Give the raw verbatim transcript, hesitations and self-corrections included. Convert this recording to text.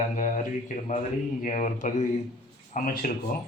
அங்கே அறிவிக்கிற மாதிரி இங்கே ஒரு பகுதி அமைச்சிருக்கோம்.